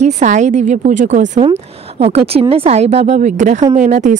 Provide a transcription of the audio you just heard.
సాయి దివ్య పూజ కోసం ఒక చిన్న సాయిబాబా విగ్రహమైనా.